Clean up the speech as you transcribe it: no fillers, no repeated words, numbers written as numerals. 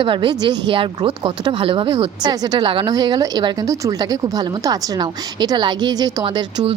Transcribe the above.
পারবে যে hair growth কতটা ভালোভাবে হচ্ছে। সেটা লাগানো হয়ে গেল। এবার কিন্তু চুলটাকে খুব ভালো মতো আঁচড়ে নাও। এটা লাগিয়ে যে তোমাদের চুল।